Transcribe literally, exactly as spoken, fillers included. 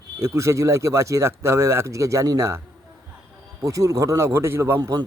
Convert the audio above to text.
একুশে জুলাইকে বাঁচিয়ে রাখতে হবে, আজকে জানি না। প্রচুর ঘটনা ঘটেছিল বামপন্থী।